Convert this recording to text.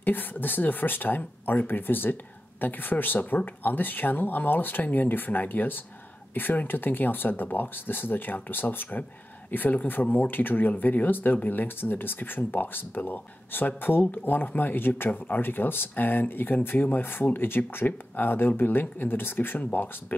If this is your first time or repeat visit, thank you for your support. On this channel, I'm always trying new and different ideas. If you're into thinking outside the box, this is the channel to subscribe. If you're looking for more tutorial videos, there will be links in the description box below. So I pulled one of my Egypt travel articles and you can view my full Egypt trip. There will be a link in the description box below.